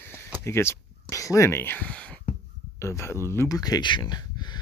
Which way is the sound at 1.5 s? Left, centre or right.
Left.